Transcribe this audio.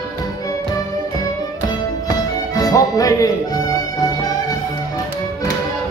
Top lady.